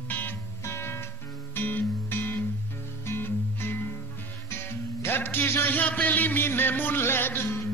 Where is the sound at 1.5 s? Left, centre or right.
Left.